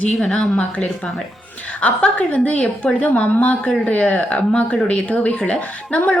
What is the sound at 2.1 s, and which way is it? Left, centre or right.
A woman's voice, left.